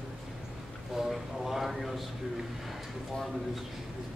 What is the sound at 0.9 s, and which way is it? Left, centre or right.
A man's voice, centre.